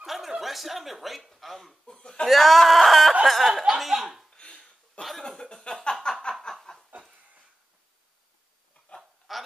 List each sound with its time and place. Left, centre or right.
0.0 s chuckle: centre
0.4 s speech: centre
1.9 s speech: left
2.2 s speech: centre
4.4 s a sound: left
5.4 s speech: left
6.0 s snicker: left
9.3 s a sound: centre